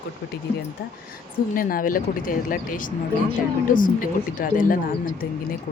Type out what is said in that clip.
ಕೊಟ್ಬಿಟ್ಟಿದ್ದೀರಿ ಅಂತ. ಸುಮ್ಮನೆ ನಾವೆಲ್ಲ ಕುಡಿತಾ ಇರಲ್ಲ, ಟೇಸ್ಟ್ ನೋಡಲಿ ಅಂತ ಹೇಳ್ಬಿಟ್ಟು ಸುಮ್ಮನೆ ಕೊಟ್ಟಿದ್ರು. ಅದೆಲ್ಲ ನಾನು ನನ್ನ ತಂಗಿನೇ.